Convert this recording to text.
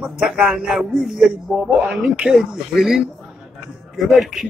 Mataqaanaa wiil yari boobo aan ninkeedii helin gabadhkii.